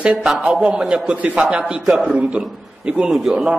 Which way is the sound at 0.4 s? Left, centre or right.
Centre.